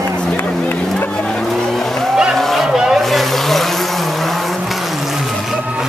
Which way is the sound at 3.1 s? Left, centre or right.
Centre.